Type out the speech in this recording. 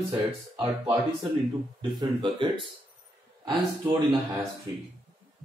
Sets are partitioned into different buckets and stored in a hash tree.